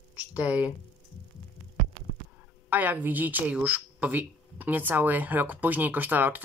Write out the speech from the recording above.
4. A jak widzicie, już niecały rok później kosztował.